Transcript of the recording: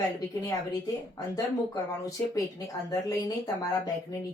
પેલ્વિકને આવી રીતે અંદર મૂવ કરવાનું છે, પેટને અંદર લઈને તમારા બેકને.